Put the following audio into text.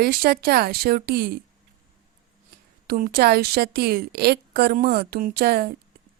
आयुष्याच्या शेवटी तुमच्या आयुष्यातील एक कर्म तुमच्या.